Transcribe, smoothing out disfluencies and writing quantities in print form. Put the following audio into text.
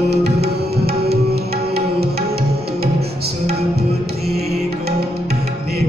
सुध बुद्धि को।